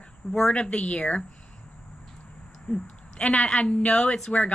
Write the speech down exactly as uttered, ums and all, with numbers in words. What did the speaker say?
Word of the year. And I, I know it's where